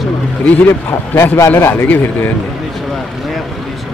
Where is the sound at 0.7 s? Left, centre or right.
Left.